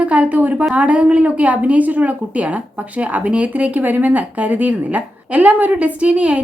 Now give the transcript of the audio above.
കാലത്ത് ഒരുപാട് നാടകങ്ങളിലൊക്കെ അഭിനയിച്ചിട്ടുള്ള കുട്ടിയാണ്. പക്ഷേ അഭിനയത്തിലേക്ക് വരുമെന്ന് കരുതിയിരുന്നില്ല. എല്ലാം ഒരു ഡെസ്റ്റിനി.